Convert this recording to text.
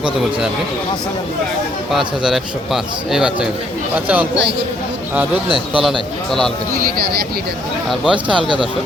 কত বলছেন আপনি? 5105। এই বাচ্চা, বাচ্চা অল্প, আর দুধ নেই, তলা নাই, তলা হালকা। 2 litre, 1 litre. আর বয়সটা হালকা দর্শক।